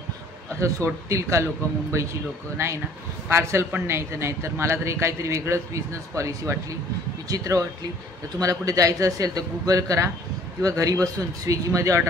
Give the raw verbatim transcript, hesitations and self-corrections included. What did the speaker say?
असं सोडतील का लोक, मुंबईची लोक? नाही ना, पार्सल पण न्यायचं नाही. तर मला तरी काहीतरी वेगळंच बिझनेस पॉलिसी वाटली, विचित्र वाटली. तर तुम्हाला कुठे जायचं असेल तर गुगल करा किंवा घरी बसून स्विगीमध्ये ऑर्डर.